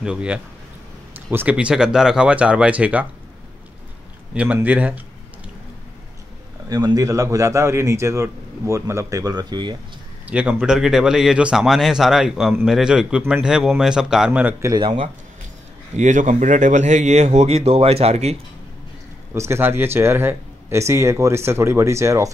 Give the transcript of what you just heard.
जो भी है। उसके पीछे गद्दा रखा हुआ 4x6 का। ये मंदिर है, ये मंदिर अलग हो जाता है। और ये नीचे तो वो मतलब टेबल रखी हुई है। ये कंप्यूटर की टेबल है। ये जो सामान है सारा मेरे जो इक्विपमेंट है वो मैं सब कार में रख के ले जाऊंगा। ये जो कंप्यूटर टेबल है ये होगी 2x4 की। उसके साथ ये चेयर है, ऐसी ही एक और इससे थोड़ी बड़ी चेयर ऑफिस।